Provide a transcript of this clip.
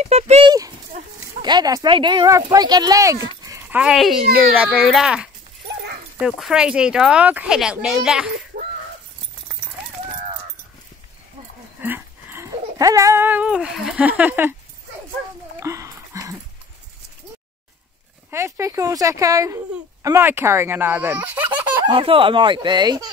Puppy. Goodness me, Nula, break your leg. Hey, Nula Bula. Little crazy dog. Hello, Nula. Hello. Here's Pickles, Echo. Am I carrying her now then? I thought I might be.